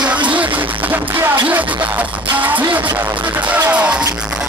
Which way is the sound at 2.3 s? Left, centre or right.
Right.